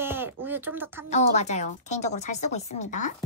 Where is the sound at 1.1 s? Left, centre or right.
Centre.